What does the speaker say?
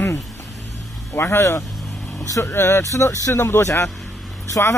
晚上吃那么多钱，吃完饭。